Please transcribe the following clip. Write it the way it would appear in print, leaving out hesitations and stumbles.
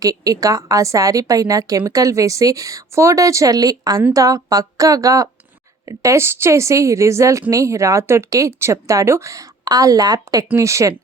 ఇక ఆ శారీ పైన కెమికల్ వేసి ఫోటో చల్లి అంతా పక్కాగా టెస్ట్ చేసి రిజల్ట్ని రాథోడ్కి చెప్తాడు ఆ ల్యాబ్ టెక్నీషియన్.